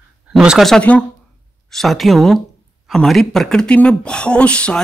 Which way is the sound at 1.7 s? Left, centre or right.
Centre.